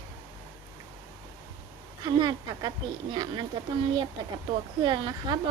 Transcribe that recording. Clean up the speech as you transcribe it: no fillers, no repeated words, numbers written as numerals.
ขนาดปกติเนี่ยมันจะต้องเรียบไปกับตัวเครื่องนะคะ